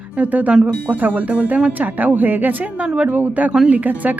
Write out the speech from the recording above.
তো দণ্ডবাবু কথা বলতে বলতে আমার চাটাও হয়ে গেছে। দণ্ডবাবু তো এখন লিকার চা।